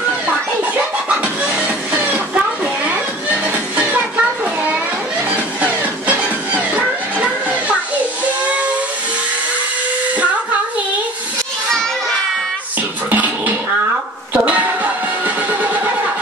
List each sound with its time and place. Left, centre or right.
0.7 s music: centre
3.7 s a sound: centre
5.3 s music: right
7.2 s children playing: centre
13.1 s music: right